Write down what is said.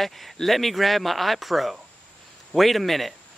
Let me grab my iPro. Wait a minute.